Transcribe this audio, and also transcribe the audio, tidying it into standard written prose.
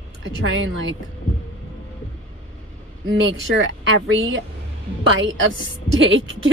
I try and like make sure every bite of steak